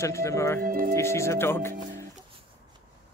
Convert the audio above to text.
Into the mirror, he sees a dog.